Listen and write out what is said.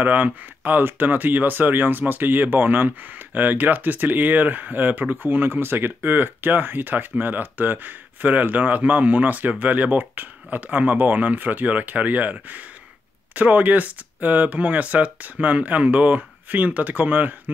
Här alternativa sörjan som man ska ge barnen. Grattis till er. Produktionen kommer säkert öka i takt med att föräldrarna, att mammorna ska välja bort att amma barnen för att göra karriär. Tragiskt på många sätt, men ändå fint att det kommer.